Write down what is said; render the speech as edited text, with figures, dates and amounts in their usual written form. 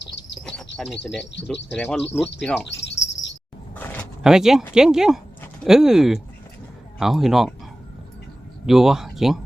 คันนี้แสดงว่ารุดพี่น้อง ทำไมเก่งเก่งเก่งเออ เอาพี่น้อง อยู่วะเก่ง